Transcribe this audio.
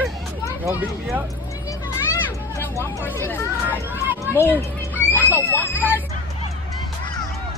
You gonna beat me up? Can one person at a time move? So one person.